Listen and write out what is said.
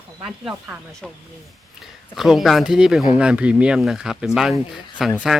ของบ้านที่เราพามาชมนี่จะเป็น โครงการที่นี่เป็นโครงการพรีเมียมนะครับ เป็นบ้าน ใช่ค่ะ สั่งสร้าง